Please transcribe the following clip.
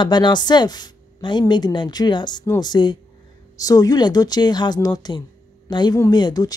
By herself, na im make the Nigerians know say so Yul Edochie has nothing. Na even May Edochie.